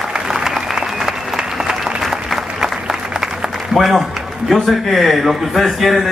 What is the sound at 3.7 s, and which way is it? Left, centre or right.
A man's voice, centre.